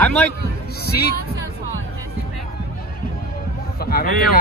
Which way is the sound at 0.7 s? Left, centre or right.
Left.